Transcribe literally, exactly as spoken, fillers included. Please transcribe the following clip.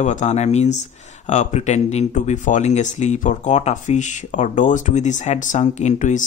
बताना है, means pretending to be falling asleep or caught a fish or dozed with his head sunk into his.